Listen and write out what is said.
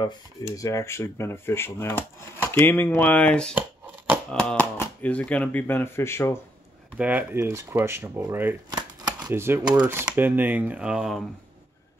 Is actually beneficial. Now, gaming wise, is it going to be beneficial? That is questionable, right? Is it worth spending